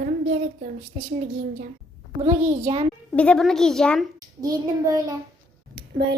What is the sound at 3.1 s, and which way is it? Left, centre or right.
Speech, centre.